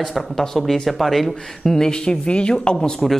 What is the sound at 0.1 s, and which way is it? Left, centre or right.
Speech, centre.